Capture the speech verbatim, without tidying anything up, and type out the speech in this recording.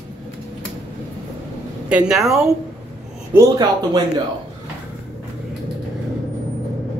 And now, we'll look out the window.